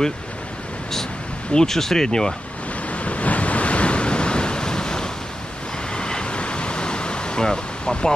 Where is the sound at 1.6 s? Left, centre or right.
Centre.